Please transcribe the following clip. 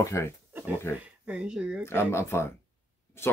Okay. I'm okay. Are you sure you're okay? I'm fine.